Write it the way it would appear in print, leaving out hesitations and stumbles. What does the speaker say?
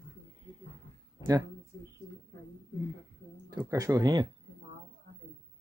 É. Teu cachorrinho.